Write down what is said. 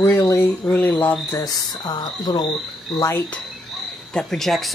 Really, really love this little light that projects.